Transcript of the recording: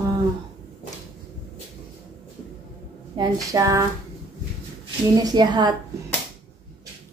Yan siya. Linis lahat.